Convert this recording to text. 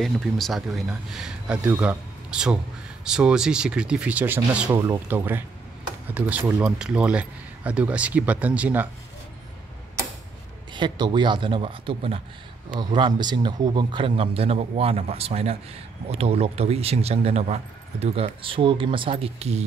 ꯅꯨꯄꯤ ꯃꯆꯥꯒꯤ ꯑꯣꯏꯅ꯫ ꯑꯗꯨꯒ ꯁꯣꯁꯤ ꯁꯦꯀ꯭ꯌꯨꯔꯤꯇꯤ ꯐꯤꯆꯔꯁ ꯑꯃꯅ ꯁꯣ ꯂꯣꯛ ꯇꯧꯈ꯭ꯔꯦ, ꯑꯗꯨꯒ ꯁꯣ ꯂꯣꯜꯂꯦ꯫ ꯑꯗꯨꯒ ꯑꯁꯤꯒꯤ ꯕꯇꯟꯁꯤꯅ ꯍꯦꯛ ꯇꯧꯕ ꯌꯥꯗꯅꯕ, ꯑꯇꯣꯞꯄꯅ ꯍꯨꯔꯥꯟꯕꯁꯤꯡꯅ ꯍꯨꯕ ꯈꯔ ꯉꯝꯗꯅꯕ, ꯋꯥꯅꯕ ꯁꯨꯃꯥꯏꯅ ꯑꯣꯇꯣ ꯂꯣꯛ ꯇꯧꯕꯤ, ꯏꯁꯤꯡ ꯆꯪꯗꯅꯕ꯫ ꯑꯗꯨꯒ ꯁꯣꯒꯤ ꯃꯁꯥꯒꯤ ꯀꯤ꯫